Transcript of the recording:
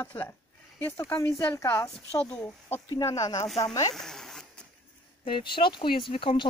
Tle. Jest to kamizelka z przodu odpinana na zamek. W środku jest wykończona.